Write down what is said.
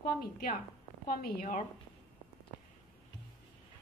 光明店儿、光明油。